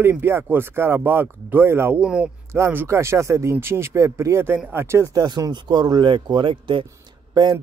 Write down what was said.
Olympiacos Qarabag 2-1, l-am jucat 6 din 15, prieteni, acestea sunt scorurile corecte pentru